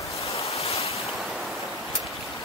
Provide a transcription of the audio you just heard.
(no speech)